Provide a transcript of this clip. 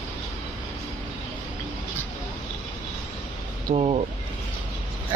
তো।